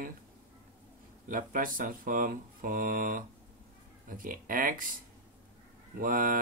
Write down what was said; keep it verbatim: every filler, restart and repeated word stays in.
Laplace transform for, okay, x, y.